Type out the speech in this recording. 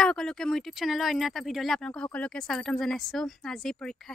সকলোকে মোৰ ইউটিউব চেনেলৰ অন্য এটা ভিডিঅ'লৈ আপোনালোকক সকলোকে স্বাগতম জনাইছোঁ। আজি পৰীক্ষা।